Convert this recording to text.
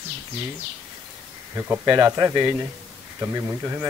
Que recuperar outra vez, né? Tomei muito remédio.